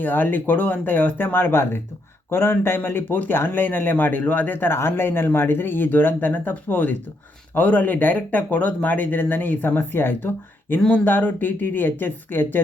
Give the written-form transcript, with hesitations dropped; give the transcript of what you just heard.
ಅಲ್ಲಿ ಕೊಡುವಂಥ ವ್ಯವಸ್ಥೆ ಮಾಡಬಾರ್ದಿತ್ತು. ಕೊರೋನಾ ಟೈಮಲ್ಲಿ ಪೂರ್ತಿ ಆನ್ಲೈನಲ್ಲೇ ಮಾಡಿಲ್ವ, ಅದೇ ಥರ ಆನ್ಲೈನಲ್ಲಿ ಮಾಡಿದರೆ ಈ ದುರಂತನ ತಪ್ಪಿಸ್ಬೋದಿತ್ತು. ಅವರು ಅಲ್ಲಿ ಡೈರೆಕ್ಟಾಗಿ ಕೊಡೋದು ಮಾಡಿದ್ರಿಂದನೇ ಈ ಸಮಸ್ಯೆ ಆಯಿತು. ಇನ್ನು ಮುಂದಾದ್ರು TTD HS.